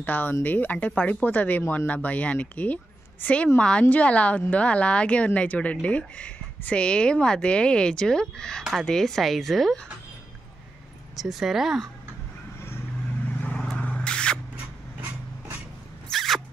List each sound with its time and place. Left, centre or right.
0.0 s a woman's voice: left; by 9.8 s centre
11.1 s speech: centre
13.7 s a sound: left
16.1 s zipper: centre